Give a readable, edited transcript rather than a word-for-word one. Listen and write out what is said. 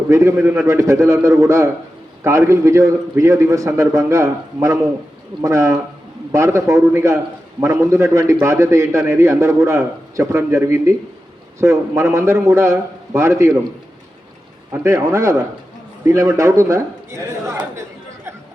వేదిక మీద ఉన్నటువంటి పెద్దలందరూ కూడా కార్గిల్ విజయ దివస్ సందర్భంగా మనము మన భారత పౌరునిగా మన ముందున్నటువంటి బాధ్యత ఏంటనేది అందరూ కూడా చెప్పడం జరిగింది. సో మనమందరం కూడా భారతీయులం అంతే, అవునా కదా? దీనిలో ఏమైనా డౌట్ ఉందా?